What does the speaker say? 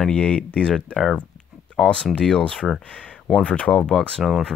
These are awesome deals for one for 12 bucks, another one for